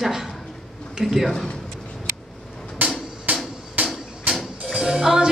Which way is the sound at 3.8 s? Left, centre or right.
Right.